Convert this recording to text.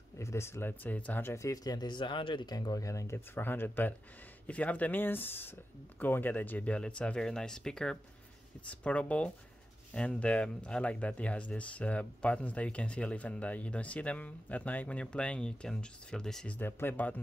If this, let's say it's 150 and this is 100, you can go ahead and get for 100. But if you have the means, go and get a JBL. It's a very nice speaker. It's portable, and I like that it has these buttons that you can feel even that you don't see them at night when you're playing. You can just feel this is the play button.